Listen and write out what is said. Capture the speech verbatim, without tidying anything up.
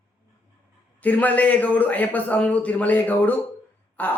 తిరుమలయ్య గౌడు, అయ్యప్ప స్వాములు తిరుమలయ్య గౌడు.